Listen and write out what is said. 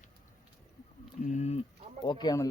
Okay ആണല്ലോ.